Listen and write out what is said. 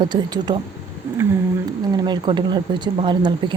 അടുപ്പത്ത് വെച്ചു കേട്ടോ. ഇങ്ങനെ മെഴുക്കുവരട്ടികൾ അടുപ്പത്ത് വെച്ച് പാലും തിളപ്പിക്കാൻ.